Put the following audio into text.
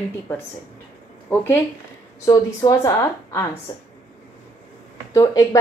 20%. Okay, so this was our answer. तो एक बार।